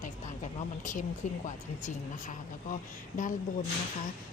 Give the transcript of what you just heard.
ตกต่างกันว่ามันเข้มขึ้นกว่าจริง ๆนะคะ แล้วก็ด้านบนนะคะ